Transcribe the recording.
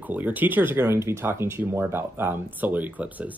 Cool. Your teachers are going to be talking to you more about solar eclipses.